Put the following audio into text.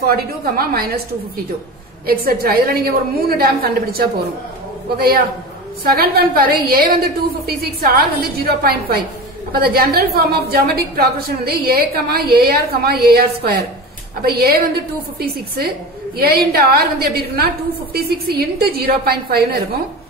42 comma minus 252 etcetera. இதுல நீங்க ஒரு மூணு டேர்ம் கண்டுபிடிச்சா போதும். ஓகேயா? செகண்ட் ஒன் பாரு, ஏ வந்து 256, ஆர் வந்து 0.5. அப்ப the general form of geometric progression வந்து a comma ar comma ar square. அப்ப ஏ வந்து 256, A into R வந்து எப்படி இருக்குன்னா 256 into 0.5 இருக்கும்.